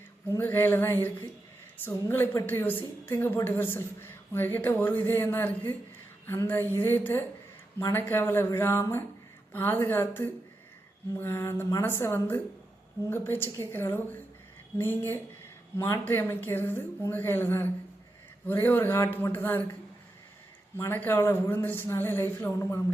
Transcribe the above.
உங்கள் கையில் தான் இருக்குது. ஸோ உங்களை பற்றி யோசி, think about your self. உங்கள்கிட்ட ஒரு இதயம் தான் இருக்குது. அந்த இதயத்தை மனக்கவலை விழாமல் பாதுகாத்து அந்த மனசை வந்து உங்கள் பேச்சு கேட்குற அளவுக்கு நீங்கள் மாற்றி அமைக்கிறது உங்கள் கையில் தான் இருக்குது. ஒரே ஒரு ஹார்ட் மட்டும் தான் இருக்குது. மனக்கவலை விழுந்துருச்சுனாலே லைஃப்பில் ஒன்றும் பண்ண முடியாது.